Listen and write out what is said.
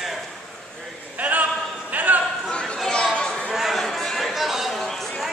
Head up, head up.